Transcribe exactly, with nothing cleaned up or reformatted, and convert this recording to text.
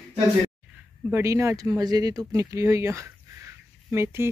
چل۔ بڑی نا اج مزے دی دھپ نکلی ہوئی آ۔ میتھی۔